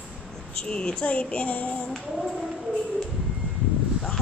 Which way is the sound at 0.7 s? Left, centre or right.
Left.